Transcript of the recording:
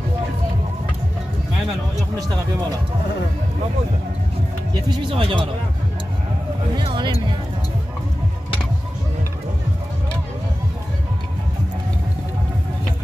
Mayli, yoqimli ishtaha bemalol. Nima bo'ldi? 70 ming so'm aka mana. Men olaymi?